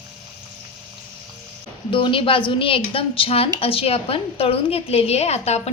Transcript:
दोन्ही बाजूनी एकदम छान अशी आपण तळून घेतलेली आहे. आता आपण